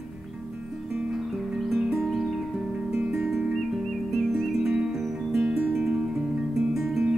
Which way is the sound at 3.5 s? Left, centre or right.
Centre.